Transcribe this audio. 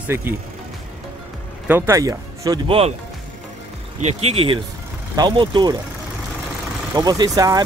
Isso aqui. Então tá aí, ó. Show de bola. E aqui, guerreiros, tá o motor, ó. Como vocês sabem.